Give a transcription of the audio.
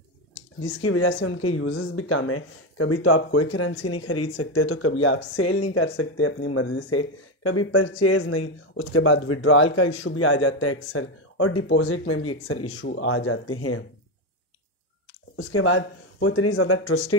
जिसकी वजह से उनके यूज़र्स भी कम हैं। कभी तो आप कोई करेंसी नहीं ख़रीद सकते, तो कभी आप सेल नहीं कर सकते अपनी मर्ज़ी से, कभी परचेज़ नहीं। उसके बाद विड्रॉल का इशू भी आ जाता है अक्सर, और डिपॉजिट में भी अक्सर इशू आ जाते हैं। उसके बाद वो इतनी ज़्यादा ट्रस्टेड।